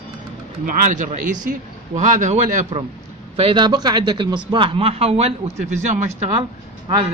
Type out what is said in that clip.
المعالج الرئيسي، وهذا هو ال EPROM. فإذا بقى عندك المصباح ما حول والتلفزيون ما اشتغل، هذا.